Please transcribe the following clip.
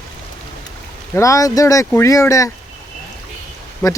എടാ ഇതെവിടെ കുഴി എവിടെ? മറ്റേ.